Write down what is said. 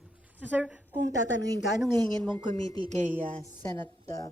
So sir, kung tatanungin ka, anong hihingin mong committee kay Senate